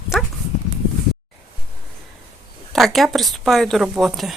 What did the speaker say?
Так? Так, я приступаю до роботи.